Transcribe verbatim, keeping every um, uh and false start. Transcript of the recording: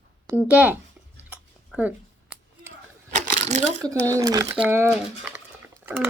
이게 그 이렇게 돼 있는데.